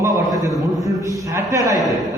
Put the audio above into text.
വർഷം ചെയ്ത് മുഴുവൻ ഷാറ്റേഡ് ആയിട്ട്.